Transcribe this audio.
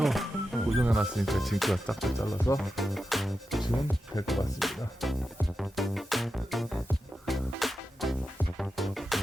고정해 놨으니까 징크가 싹 다 잘라서 붙이면 될 것 같습니다.